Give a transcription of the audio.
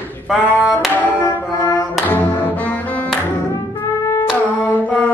Ba, ba, ba, ba, ba, ba.